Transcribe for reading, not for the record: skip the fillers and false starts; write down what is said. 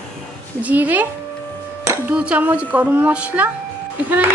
জিরে, 2 চামচ গরম মশলা। এখানে আমি